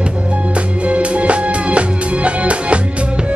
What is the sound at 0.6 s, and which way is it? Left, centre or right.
Music, right.